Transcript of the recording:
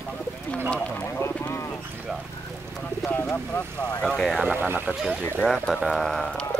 Oke, anak-anak kecil juga pada.